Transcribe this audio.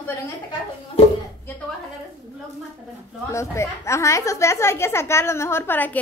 Pero en este caso no, yo te voy a jalar esos bloques más, pero lo vamos a sacar. Ajá, esos pedazos hay que sacarlos mejor para que